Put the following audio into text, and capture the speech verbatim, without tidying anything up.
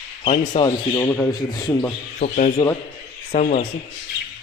Hangisi abisiydi onu karıştırdım şimdi bak. Çok benziyorlar. Sen varsın.